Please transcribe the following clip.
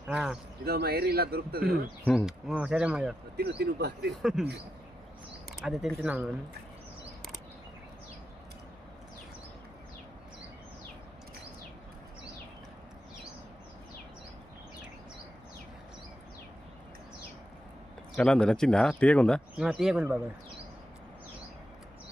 ఇదో మా ఏరియా ఇలా దొరుకుతుంది. సరే మరి. తిను తిను బా, తిను. అది తింటున్నాము. ఎలా ఉందా? నచ్చిందా? తీయగుందా? తీయకుంది బాబాయ్.